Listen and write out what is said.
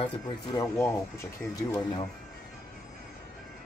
I have to break through that wall, which I can't do right now.